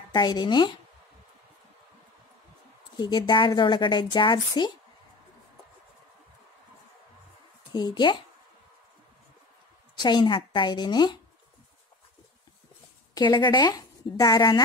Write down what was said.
ಹಾಕ್ತಾ ಇದ್ದೀನಿ. ಹೀಗೆ ದಾರದೊಳಗಡೆ ಜಾರಿಸಿ ಹೀಗೆ ಚೈನ್ ಹಾಕ್ತಾ ಇದ್ದೀನಿ. ಕೆಳಗಡೆ ದಾರಾನ.